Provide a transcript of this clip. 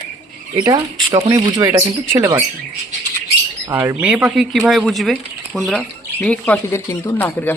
এটা তখনই বুঝবে এটা কিন্তু ছেলে পাখি। আর মেয়ে পাখি কীভাবে বুঝবে বন্ধুরা? মেয়ে পাখিদের কিন্তু নাকের কাছ।